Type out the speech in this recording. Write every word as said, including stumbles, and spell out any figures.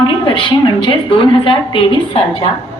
मागील वर्षी म्हणजेच दोन हजार तेवीस सालच्या.